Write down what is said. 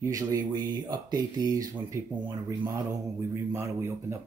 Usually we update these when people want to remodel. When we remodel, we open up